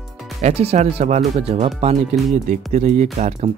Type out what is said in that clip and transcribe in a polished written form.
ऐसे सारे सवालों का जवाब पाने के लिए देखते रहिए कार्यक्रम।